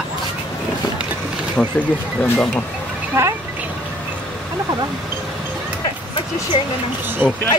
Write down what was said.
Oh, sige, yan ba mo? Ha? Ano ka ba? Mag-share na lang. Oh.